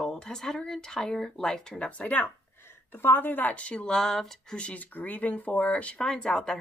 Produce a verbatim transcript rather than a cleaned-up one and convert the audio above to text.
Old has had her entire life turned upside down. The father that she loved, who she's grieving for, she finds out that